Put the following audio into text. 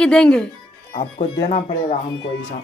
देंगे। आपको देना पड़ेगा हमको।